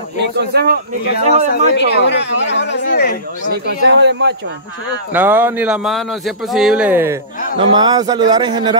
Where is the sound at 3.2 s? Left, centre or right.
Right.